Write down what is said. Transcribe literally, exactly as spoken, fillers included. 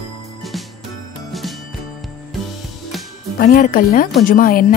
பணியாரக்கல்ல கொஞ்சமாக எண்ணெய்.